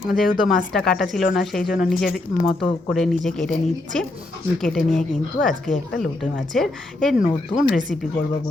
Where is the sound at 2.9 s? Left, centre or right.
Centre.